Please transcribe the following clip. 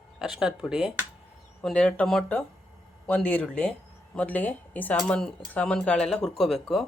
ಅರ್ಶಿನದ ಪುಡಿ, ಒಂದೆರಡು ಟೊಮೊಟೊ, ಒಂದು ಈರುಳ್ಳಿ. ಮೊದಲಿಗೆ ಈ ಸಾಮಾನು ಕಾಳೆಲ್ಲ ಹುರ್ಕೋಬೇಕು.